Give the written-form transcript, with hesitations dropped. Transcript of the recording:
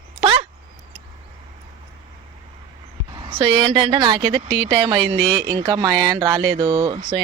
పా. సో ఏంటంటే నాకైతే టీ టైం అయింది, ఇంకా మా ఆయన రాలేదు. సో.